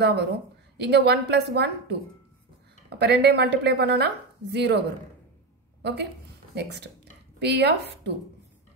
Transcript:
தான் வரும். இங்கே 1 + 1 2. அப்போ ரெண்டையும் மல்டிப்ளை பண்ணோன்னா 0 வரும். Okay, next P of 2.